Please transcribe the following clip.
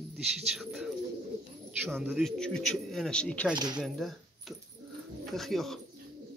Dişi çıktı. Şu anda 3 en aşağı 2 aydır bende tık yok.